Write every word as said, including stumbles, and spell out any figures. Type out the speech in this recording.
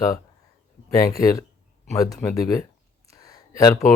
ব্যাংকের মাধ্যমে দিবে। এরপর।